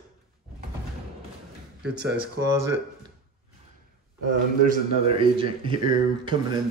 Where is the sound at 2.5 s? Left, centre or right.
Centre.